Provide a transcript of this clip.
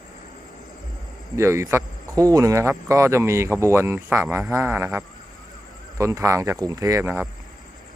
เดี๋ยวอีกสักครู่หนึ่งนะครับ ก็จะมีขบวน355นะครับ ต้นทางจากกรุงเทพนะครับ